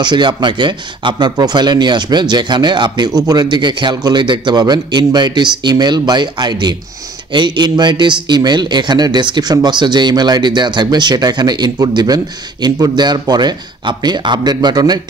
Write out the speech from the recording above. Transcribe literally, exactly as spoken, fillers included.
সরাসরি আপনাকে আপনার প্রোফাইলে নিয়ে আসবে, যেখানে আপনি উপরের দিকে খেয়াল করলেই দেখতে পাবেন ইনভাইটিস email by ID. এই ইনভাইটিস ইমেল এখানে ডেসক্রিপশন বক্সে যে ইমেল আইডি দেওয়া থাকবে সেটা এখানে ইনপুট দিবেন। ইনপুট দেওয়ার পরে আপনি আপডেট বাটনে।